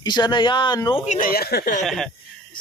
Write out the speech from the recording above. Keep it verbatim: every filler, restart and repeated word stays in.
Isa na yan. Okay na yan.